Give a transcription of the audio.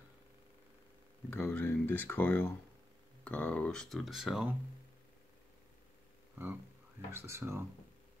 Goes in this coil, goes to the cell. Oh, here's the cell.